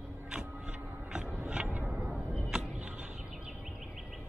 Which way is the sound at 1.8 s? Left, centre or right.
Right.